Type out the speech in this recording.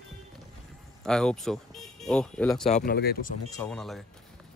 I hope so. অ' এইবিলাক চাওক আপোনালোকে, এইটো মোক চাব নালাগে।